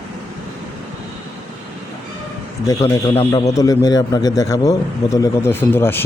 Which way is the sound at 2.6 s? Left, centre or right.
Centre.